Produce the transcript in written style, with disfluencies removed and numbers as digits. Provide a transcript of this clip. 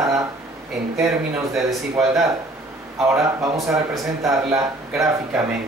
En términos de desigualdad. Ahora vamos a representarla gráficamente.